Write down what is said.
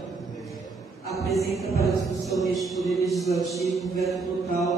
Apresenta para discussão neste Poder Legislativo veto total.